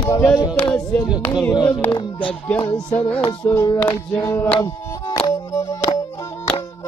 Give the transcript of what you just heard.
Gel de senin ömrümde ben sana soracağım.